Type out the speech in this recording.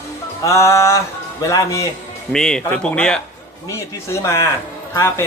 เวลามี มีถึงพรุ่งนี้ มีดที่ซื้อมาถ้าเป็น